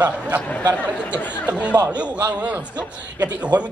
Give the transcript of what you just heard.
Πέρα τώρα, γιατί τα κουμπάω λίγο, κάνω ένα δυο, γιατί εγώ είμαι.